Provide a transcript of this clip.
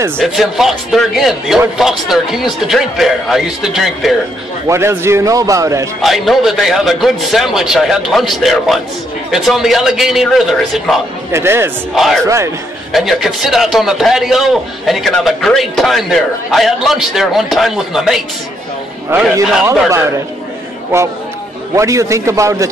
It's in Foxburg Inn, the old Foxburg. He used to drink there. I used to drink there. What else do you know about it? I know that they have a good sandwich. I had lunch there once. It's on the Allegheny River, is it not? It is. That's right. And you can sit out on the patio and you can have a great time there. I had lunch there one time with my mates. Oh, you know all about it. Well, what do you think about the